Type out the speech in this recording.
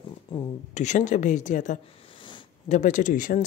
Tuition से भेज दिया था। जब बच्चे ट्यूशन।